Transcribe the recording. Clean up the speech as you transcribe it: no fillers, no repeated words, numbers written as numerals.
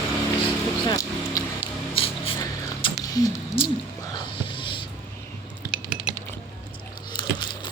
แซ่บ